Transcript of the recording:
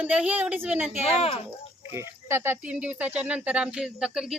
ही एवढीच विनंती आहे आमची. आता 3 दिवसाच्या नंतर आमची दखल.